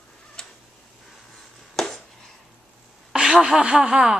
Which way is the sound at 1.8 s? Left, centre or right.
Centre.